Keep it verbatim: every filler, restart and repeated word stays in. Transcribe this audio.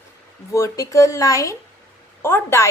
Vertical line or